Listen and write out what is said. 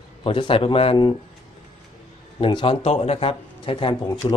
ผมจะใส่ประมาณ 1 ช้อนโต๊ะนะครับ ใช้แทนผงชูร